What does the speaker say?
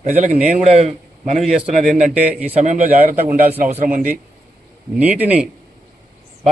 ప్రజలకు నేను కూడా మనవి చేస్తున్నది ఏంటంటే ఈ సమయంలో జాగ్రత్తగా ఉండాల్సిన అవసరం ఉంది. నీటిని